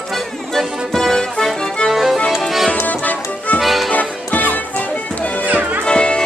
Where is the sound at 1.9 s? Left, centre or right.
Centre.